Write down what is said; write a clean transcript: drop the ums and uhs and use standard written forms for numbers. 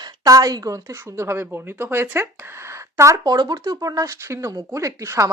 তা এই গ্রন্থে সুন্দরভাবে বর্ণিত হয়েছে। তার পরবর্তী উপন্যাস ছিন্ন মুকুল একটি।